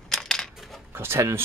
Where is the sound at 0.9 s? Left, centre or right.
Right.